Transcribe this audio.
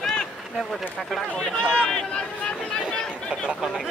नहीं बोले खकड़ा कोने।